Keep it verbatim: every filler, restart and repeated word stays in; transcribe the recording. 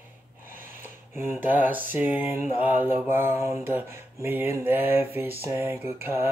And I seen all around me in every single car.